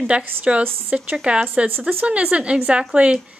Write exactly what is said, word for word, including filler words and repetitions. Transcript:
Dextrose, citric acid. So this one isn't exactly